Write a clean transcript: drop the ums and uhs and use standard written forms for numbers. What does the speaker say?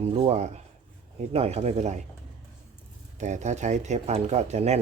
รั่ว นิดหน่อยครับไม่เป็นไร แต่ถ้าใช้เทปพันก็จะแน่น